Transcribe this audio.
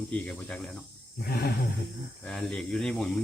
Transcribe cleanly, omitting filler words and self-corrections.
ที่ก็บ่จักแล้วเนาะ แต่เลขอยู่ในหมู่